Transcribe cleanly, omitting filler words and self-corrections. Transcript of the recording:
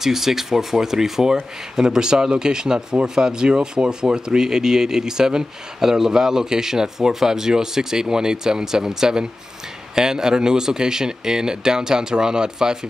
626-4434, in the Brossard location at 450-443-8887, at our Laval location at 450-681-8777, and at our newest location in downtown Toronto at 550.